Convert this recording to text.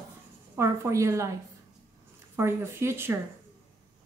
Or for your life, for your future.